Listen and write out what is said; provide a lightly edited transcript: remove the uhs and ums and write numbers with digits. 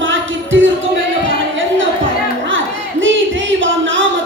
ആക്കി തീർക്കുമെന്ന് പറഞ്ഞാൽ നീ ദൈവനാമ.